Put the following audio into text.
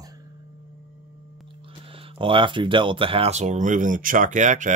Well, after you've dealt with the hassle of removing the chuck, you actually